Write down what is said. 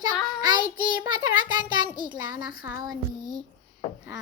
ช่อง IG พัฒนาการกันอีกแล้วนะคะวันนี้